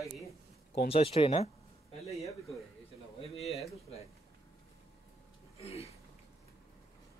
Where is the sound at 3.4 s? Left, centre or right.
Centre.